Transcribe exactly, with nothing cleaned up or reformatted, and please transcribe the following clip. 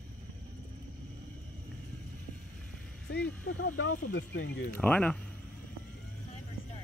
See, look how docile this thing is. Oh, I know.